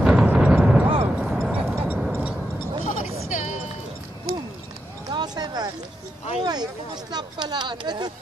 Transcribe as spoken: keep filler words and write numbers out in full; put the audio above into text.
Wow. Boem. Daar is hy weg. Mooi, kom ons klap vir hulle aan.